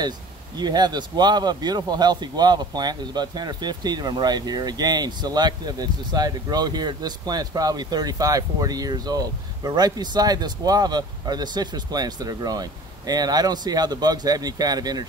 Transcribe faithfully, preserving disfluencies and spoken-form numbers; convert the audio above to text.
You have this guava, beautiful, healthy guava plant. There's about ten or fifteen of them right here. Again, selective. It's decided to grow here. This plant's probably thirty-five, forty years old. But right beside this guava are the citrus plants that are growing. And I don't see how the bugs have any kind of